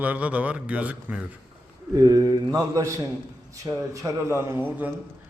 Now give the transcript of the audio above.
Da var, gözükmüyor. Naldaş'ın, Çaralan'ın oradan.